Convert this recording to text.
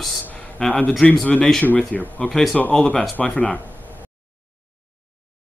And the dreams of a nation with you. Okay, so all the best. Bye for now.